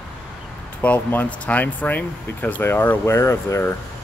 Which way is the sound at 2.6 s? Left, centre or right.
Left.